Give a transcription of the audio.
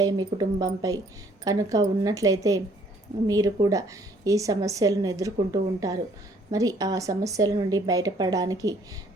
మీ కుటుంబంపై కనుక ఉన్నట్లయితే మీరు కూడా ఈ సమస్యలను ఎదుర్కొంటూ ఉంటారు. మరి ఆ సమస్యల నుండి బయటపడడానికి.